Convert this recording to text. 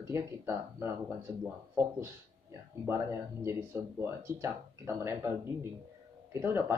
Ketika kita melakukan sebuah fokus, ya, ibaratnya menjadi sebuah cicak, kita menempel di dinding, kita udah